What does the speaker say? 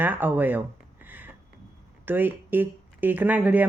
અવયવ. તો એ એકના ઘડિયા.